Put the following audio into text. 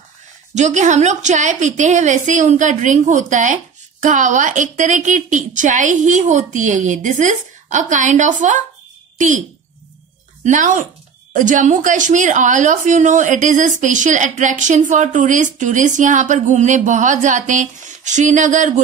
जो कि हम लोग चाय पीते हैं वैसे ही उनका ड्रिंक होता है कहवा, एक तरह की चाय ही होती है ये। This is a kind of a tea. Now Jammu Kashmir, all of you know it is a special attraction for tourist. Tourist यहाँ पर घूमने बहुत जाते हैं। श्रीनगर।